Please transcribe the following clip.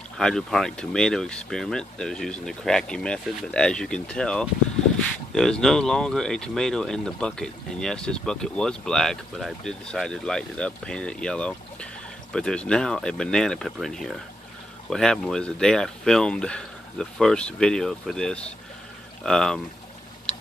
Hydroponic tomato experiment that was using the Kratky method, but as you can tell, there is no longer a tomato in the bucket. And yes, this bucket was black, but I did decide to lighten it up, paint it yellow. But there's now a banana pepper in here. What happened was the day I filmed the first video for this,